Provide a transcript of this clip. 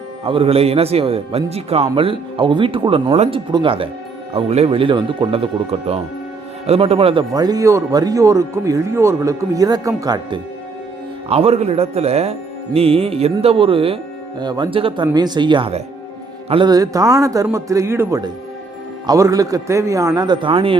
அவர்களை என்ன செய்ய, வஞ்சிக்காமல் அவங்க வீட்டுக்குள்ளே நுழைஞ்சு பிடுங்காத, அவங்களே வெளியில் வந்து கொண்டு வந்து கொடுக்கட்டும். அது மட்டுமல்ல, அந்த வறியோருக்கும் எளியோர்களுக்கும் இரக்கம் காட்டு. அவர்களிடத்துல நீ எந்த ஒரு வஞ்சகத்தன்மையும் செய்யாத, அல்லது தான தர்மத்தில் ஈடுபடு. அவர்களுக்கு தேவையான அந்த தானிய.